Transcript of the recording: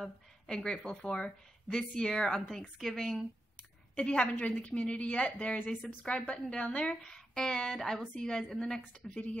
And grateful for this year on Thanksgiving. If you haven't joined the community yet, there is a subscribe button down there, and I will see you guys in the next video.